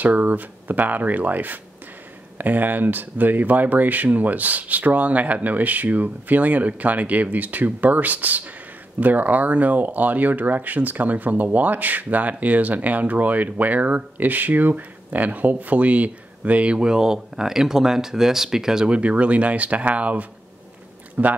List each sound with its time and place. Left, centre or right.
0.0 s speech: right
16.7 s speech: centre
18.9 s speech: right